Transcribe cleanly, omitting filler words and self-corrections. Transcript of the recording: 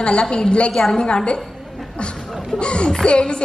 നല്ല ഫീൽഡിലേക്ക് ഇറങ്ങി കണ്ട് സെയിൽ.